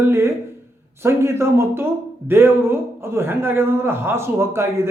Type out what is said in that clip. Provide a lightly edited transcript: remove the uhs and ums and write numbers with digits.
ಅಲ್ಲಿ ಸಂಗೀತ ಮತ್ತು ದೇವರು ಅದು ಹೆಂಗಾಗ್ಯದ ಅಂದ್ರೆ ಹಾಸು ಹೊಕ್ಕಾಗಿದೆ.